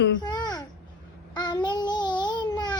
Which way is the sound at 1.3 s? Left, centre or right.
Centre.